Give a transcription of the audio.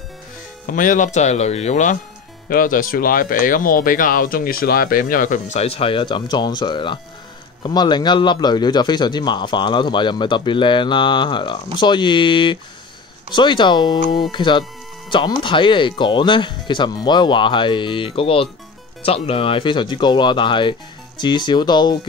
咁啊，一粒就係雷鳥啦，一粒就係雪拉比。咁我比較中意雪拉比，咁因為佢唔使砌啦，就咁裝上嚟啦。咁啊，另一粒雷鳥就非常之麻煩啦，同埋又唔係特別靚啦，係啦。咁所以就其實就咁睇嚟講呢，其實唔可以話係嗰個質量係非常之高啦，但係至少都。